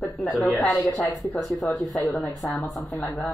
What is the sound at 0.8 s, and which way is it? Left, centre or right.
Speech, left.